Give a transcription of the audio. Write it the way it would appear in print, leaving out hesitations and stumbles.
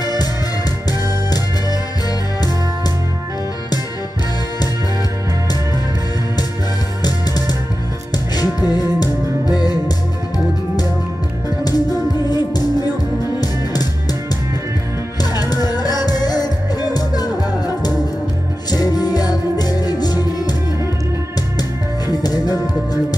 그대는 내 운명, 당신도 내 운명. 하늘 아래 그 누가 와도 제비 안 되지. 그대는 꽃중.